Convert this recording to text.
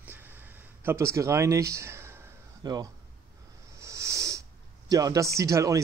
Hab das gereinigt. Ja. Ja, und das sieht halt auch nicht